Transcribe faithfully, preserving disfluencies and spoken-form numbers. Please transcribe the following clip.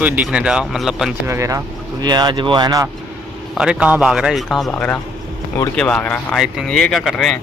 कोई दिख नहीं रहा, मतलब पंछी वगैरह, क्योंकि आज वो है ना। अरे कहाँ भाग रहा है ये, कहाँ भाग रहा, उड़ के भाग रहा I think. ये क्या कर रहे हैं?